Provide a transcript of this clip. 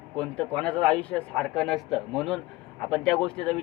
कोणाचं आयुष्य सारखं नसतं, म्हणून आपण त्या गोष्टीचा.